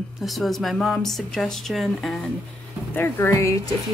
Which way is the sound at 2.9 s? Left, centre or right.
Left.